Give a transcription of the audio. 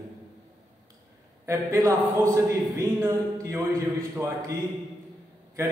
É pela força divina que hoje eu estou aqui.